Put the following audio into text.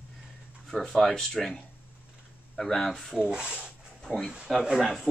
For a 5-string, around 4.